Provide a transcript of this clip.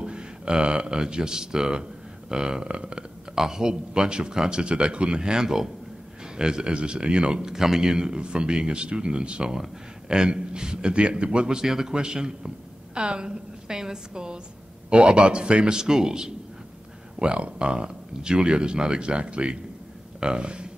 Just a whole bunch of concerts that I couldn't handle, as you know, coming in from being a student and so on. And what was the other question? Famous schools. Oh, about famous schools. Well, Juilliard is not exactly.